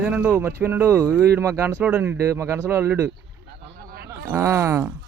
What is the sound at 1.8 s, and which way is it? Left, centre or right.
Speech, centre.